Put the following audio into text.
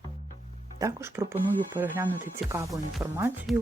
Також пропоную переглянути цікаву інформацію.